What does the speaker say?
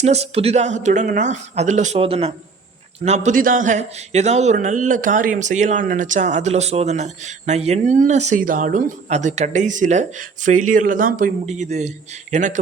Business புதிதாக தொடங்கினா அதில் சோதனை. நான் புதிதாக ஏதாவது ஒரு நல்ல காரியம் செய்யலாம்னு நினச்சா அதில் சோதனை. நான் என்ன செய்தாலும் அது கடைசியில் ஃபெயிலியரில் தான் போய் முடியுது. எனக்கு.